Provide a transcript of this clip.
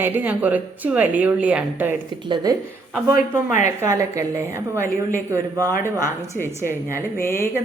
ആയിട്ട് ഞാൻ കുറച്ച് വലിയ ഉള്ളിയാണ് കേട്ടോ എടുത്തിട്ടുള്ളത്. അപ്പോൾ ഇപ്പം മഴക്കാലമൊക്കെ അല്ലേ, അപ്പോൾ വലിയ ഉള്ളിയൊക്കെ ഒരുപാട് വാങ്ങിച്ച് വെച്ച് കഴിഞ്ഞാൽ വേഗം